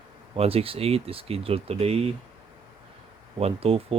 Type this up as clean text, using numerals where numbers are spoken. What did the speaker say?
168 scheduled today. 124.